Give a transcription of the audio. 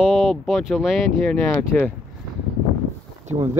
Whole bunch of land here now to invest.